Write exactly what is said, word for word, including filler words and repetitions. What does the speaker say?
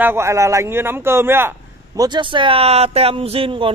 Ta gọi là lành như nắm cơm đấy ạ. Một chiếc xe tem zin còn.